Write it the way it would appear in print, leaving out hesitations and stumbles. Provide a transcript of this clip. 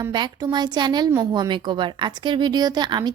Back to my channel Mahua makeover. আজকের ভিডিওতে আমি